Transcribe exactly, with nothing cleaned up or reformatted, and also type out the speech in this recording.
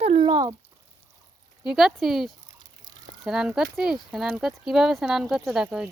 লব। কি করছিস? স্নান করছিস? স্নান করছিস? কীভাবে স্নান করছে দেখো।